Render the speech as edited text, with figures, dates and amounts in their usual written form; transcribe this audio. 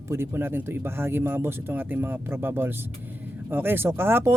Pwede po natin ito ibahagi mga boss, itong ating mga probables. Okay, so kahapon